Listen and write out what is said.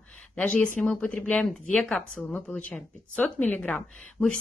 Даже если мы употребляем 2 капсулы, мы получаем 500 мг. Мы